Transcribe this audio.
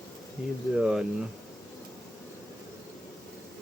Ідеально.